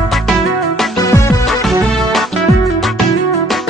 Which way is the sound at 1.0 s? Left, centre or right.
Left.